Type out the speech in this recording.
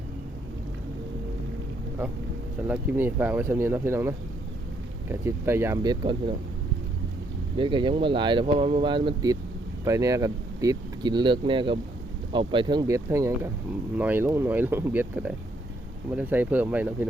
เอาสำหรับคลิปนี้ฝากไว้ส่ำนี้เนาะพี่น้องเนาะ ก็จิไปยามเบ็ดก่อนพี่น้อง เบ็ดก็ยังบ่หลายแต่เพราะว่าเมื่อวานมันติดไปแน่ก็ติดกินเลิกแน่ก็เอาไปทั้งเบ็ดทั้งหยังก็หน่อยลงหน่อยลงเบ็ดก็ได้ ไม่ได้ใส่เพิ่มไว้เนาะพี่น้อง